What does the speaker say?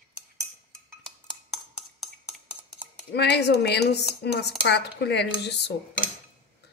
Mais ou menos umas 4 colheres de sopa.